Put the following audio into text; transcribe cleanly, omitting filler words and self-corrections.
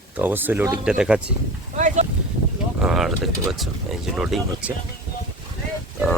তো অবশ্যই লোডিংটা দেখাচ্ছি। আর দেখতে পাচ্ছ এই যে লোডিং হচ্ছে।